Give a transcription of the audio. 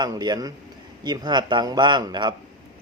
าง เหรียญ25 ตังค์บ้างนะครับ